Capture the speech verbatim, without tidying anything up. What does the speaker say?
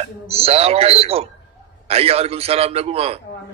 Salaamu alaikum. Ayya, alaikum salaam, naguma.